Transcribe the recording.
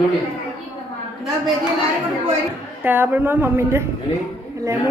Table മമ്മിന്റെ.